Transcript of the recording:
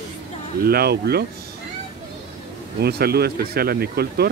Lao Vlogs. Un saludo especial a Nicole Torres.